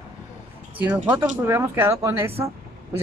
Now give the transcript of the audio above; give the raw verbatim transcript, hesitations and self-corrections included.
Si nosotros hubiéramos quedado con eso, pues.